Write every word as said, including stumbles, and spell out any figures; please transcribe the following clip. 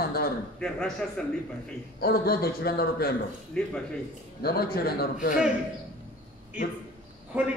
Anga ri the righteous shall live by faith. O lugaho ḓo tshila nga lutendo. Live by faith. Nga vha tshile nga lutendo. Faith is calling.